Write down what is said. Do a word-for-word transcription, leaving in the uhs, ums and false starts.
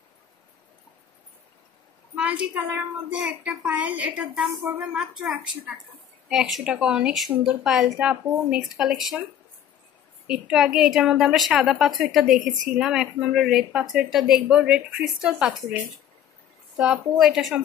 Multi কালারের মধ্যে একটা পায়েল, এটার দাম পড়বে মাত্র একশো টাকা। একশো টাকা, অনেক সুন্দর পায়েলটা আপু। নেক্সট কালেকশন, একটু আগে এটার মধ্যে আমরা সাদা পাথরটা দেখেছিলাম, এখন আমরা রেড পাথরেরটা দেখবো, রেড ক্রিস্টাল পাথরের। তো আপু এটা।